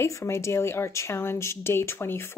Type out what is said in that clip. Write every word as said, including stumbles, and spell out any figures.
For my daily art challenge, day twenty-four.